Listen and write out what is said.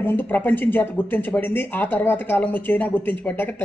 ముందు ప్రపంచం చేత గుర్తించబడింది. ఆ తర్వాత కాలంలో చైనా గుర్తించబడ్డాక.